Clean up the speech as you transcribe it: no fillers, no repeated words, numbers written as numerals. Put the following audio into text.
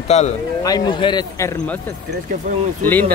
Tal? Hay mujeres hermosas. ¿Crees que fue un insulto? Lindas.